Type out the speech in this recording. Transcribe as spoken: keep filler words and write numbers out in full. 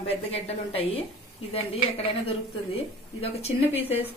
పెద్ద గడ్డలు ఉంటాయి. ఇదండి ఎక్కడైనా దొరుకుతుంది. ఇది ఒక చిన్న పీస్.